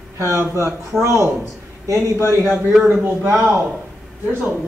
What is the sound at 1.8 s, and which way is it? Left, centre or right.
Speech, right.